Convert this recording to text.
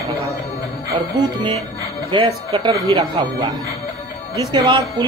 रहा है और बूथ में गैस कटर भी रखा हुआ है। जिसके बाद पुलिस।